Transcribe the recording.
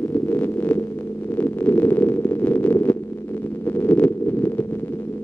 (no speech)